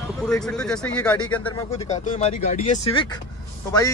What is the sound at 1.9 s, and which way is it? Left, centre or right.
Speech, left.